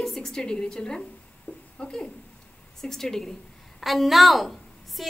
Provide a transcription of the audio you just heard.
60 degree, children. Okay, 60 degree. And now see.